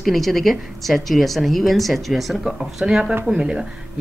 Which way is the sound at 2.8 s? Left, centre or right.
Centre.